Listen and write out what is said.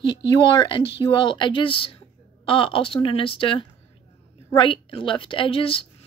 UR and UL edges, also known as the right and left edges.